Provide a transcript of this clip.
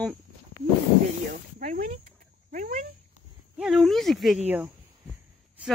Music video. Right, Winnie? Right, Winnie? Yeah, little music video.